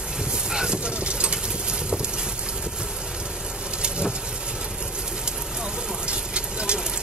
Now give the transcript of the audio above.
Aldırma.